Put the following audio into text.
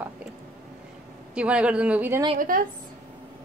Coffee. Do you want to go to the movie tonight with us?